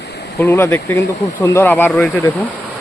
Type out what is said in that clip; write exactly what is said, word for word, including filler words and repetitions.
ফুলগুলো দেখতে কিন্তু খুব সুন্দর আবার রয়েছে দেখুন।